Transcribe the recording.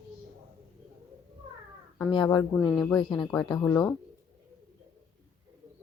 আমি আবার গুনে নেব এখানে কয়টা হলো।